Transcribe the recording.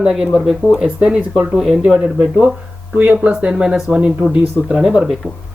ಅಂದಾಗ ಏನು ಬರಬೇಕು? Sn is equal to n divided by 2 2a plus n minus 1 into d ಸೂತ್ರನೇ ಬರಬೇಕು.